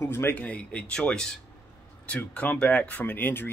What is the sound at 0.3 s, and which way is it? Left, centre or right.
Speech, left.